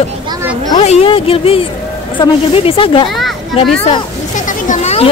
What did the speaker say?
Oh iya, Gilby sama Gilby bisa gak? Nggak bisa. Bisa tapi gak mau.